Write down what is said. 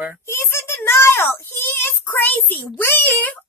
He's in denial. He is crazy. We